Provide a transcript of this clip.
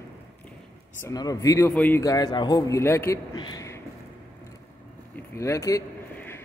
It's another video for you guys. I hope you like it. If you like it,